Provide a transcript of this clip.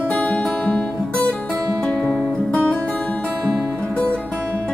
(no speech)